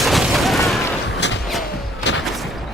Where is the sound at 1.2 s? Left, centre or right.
Left.